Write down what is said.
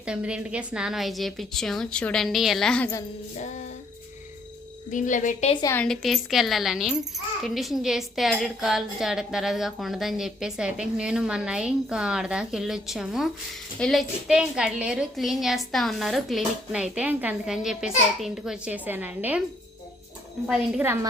9ంటికే స్నానం అవి చేపించాము. చూడండి ఎలాగుందో. దీంట్లో పెట్టేసామండి తీసుకెళ్ళాలని. కండిషన్ చేస్తే అటు కాలు జాడతారు, అది కాకుండా ఉండదని చెప్పేసి అయితే ఇంక నేను మొన్న ఇంకా ఆడదాకా వెళ్ళొచ్చాము. వెళ్ళొచ్చితే ఇంకా లేరు, క్లీన్ చేస్తూ ఉన్నారు క్లినిక్ని అయితే. ఇంక అందుకని చెప్పేసి అయితే ఇంటికి వచ్చేసానండి. 10ంటికి రమ్మ.